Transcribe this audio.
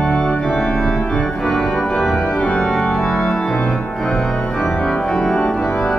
(no speech)